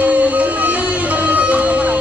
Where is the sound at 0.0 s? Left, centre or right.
Right.